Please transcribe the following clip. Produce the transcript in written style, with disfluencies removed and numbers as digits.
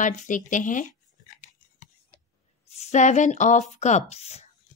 Cards देखते हैं। 7 of cups.